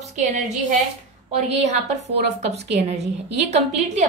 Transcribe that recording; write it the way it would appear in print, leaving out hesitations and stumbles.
की एनर्जी है और ये यहाँ पर 4 ऑफ कप्स की एनर्जी है। ये कंप्लीटली।